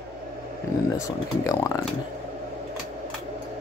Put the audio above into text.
And then this one can go on.